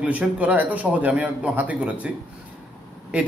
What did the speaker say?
Shave করা এত সহজে, আমি একদম হাতে করেছি।